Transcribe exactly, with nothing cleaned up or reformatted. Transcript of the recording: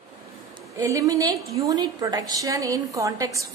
Eliminate unit production in context.